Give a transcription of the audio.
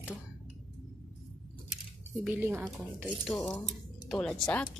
Ito. Bibili nga ako. Ito, oh. Tulad sa akin.